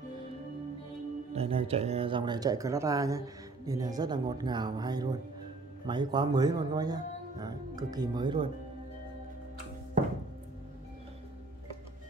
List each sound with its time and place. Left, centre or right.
1.3 s speech: right